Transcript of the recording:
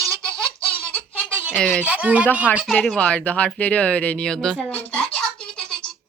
Birlikte hem eğlenip hem de yeni bilgiler Evet, burada öğrenmeye harfleri vardı. Harfleri öğreniyordu. Mesela Lütfen bir aktivite seçin.